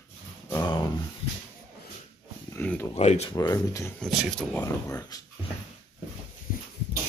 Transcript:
The lights were everything. Let's see if the water works.